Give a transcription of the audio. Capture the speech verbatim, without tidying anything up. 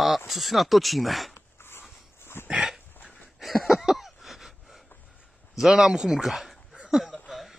A co si natočíme? Zelená muchomůrka.